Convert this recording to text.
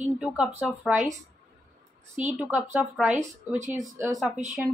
2 cups of rice. See, 2 cups of rice, which is sufficient.